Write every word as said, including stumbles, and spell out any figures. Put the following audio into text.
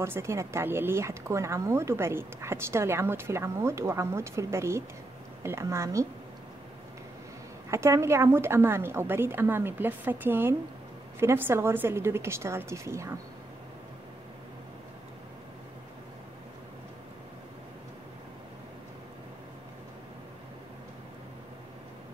الغرزتين التالية اللي هي حتكون عمود وبريد. حتشتغلي عمود في العمود وعمود في البريد الأمامي. حتعملي عمود أمامي أو بريد أمامي بلفتين في نفس الغرزة اللي دوبك اشتغلتي فيها.